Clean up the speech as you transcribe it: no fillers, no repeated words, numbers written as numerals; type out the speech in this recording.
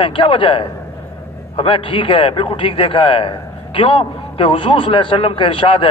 हैं, क्या वजह है? मैं ठीक है, बिल्कुल ठीक देखा है। क्यों? कि हुजूर सल्लल्लाहु अलैहि वसल्लम का इरशाद है।